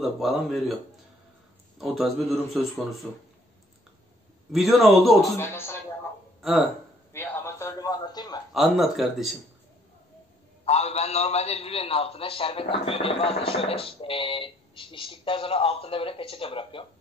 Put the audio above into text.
Da falan veriyor. O tarz bir durum söz konusu. Video ne oldu? 30. Ben de sana Ha, bir amatörlüğümü anlatayım mı? Anlat kardeşim. Abi ben normalde lülenin altına şerbet akıyor diye bazen şöyle içtikten sonra altında böyle peçete bırakıyorum.